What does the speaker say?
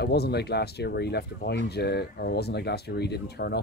It wasn't like last year where he left it behind you, or it wasn't like last year where he didn't turn up.